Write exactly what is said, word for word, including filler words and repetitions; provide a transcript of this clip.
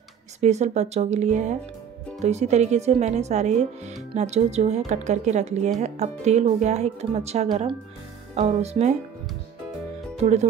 Special बच्चों के लिए है। तो इसी तरीके से मैंने सारे नाचोस जो है कट करके रख लिए हैं। अब तेल हो गया है एकदम अच्छा गर्म और उसमें थोड़े थोड़े।